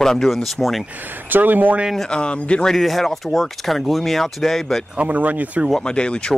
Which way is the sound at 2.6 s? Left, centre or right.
Centre.